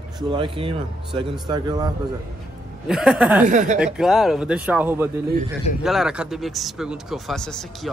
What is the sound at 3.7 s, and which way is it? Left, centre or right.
Speech, centre.